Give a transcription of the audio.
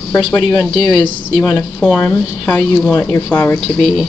First, what you want to do is you want to form how you want your flower to be.